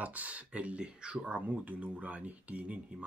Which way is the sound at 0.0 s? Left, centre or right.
Right.